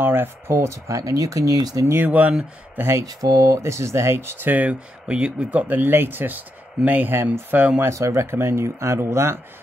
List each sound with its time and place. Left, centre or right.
0.0 s speech: right
2.0 s speech: right
3.0 s speech: right
4.5 s speech: right
7.9 s speech: right
8.3 s speech: right